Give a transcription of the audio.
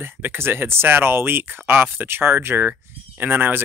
Because it had sat all week off the charger, and then I was